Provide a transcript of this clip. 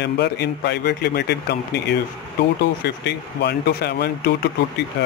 Member in private limited company is 2 to 50, 1 to 7, 2 to 20.